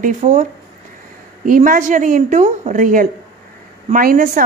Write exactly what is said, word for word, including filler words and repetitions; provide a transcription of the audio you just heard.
Four imaginary into real minus.